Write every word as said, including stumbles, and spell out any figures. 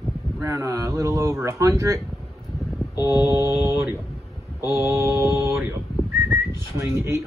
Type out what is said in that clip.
Around a little over a hundred. Audio, audio. Swing eight.